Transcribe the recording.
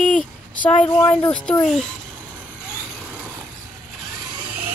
Sidewinder 3.